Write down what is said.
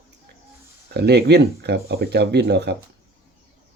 ก็เลขวินครับเอาไปจับวินเอาครับ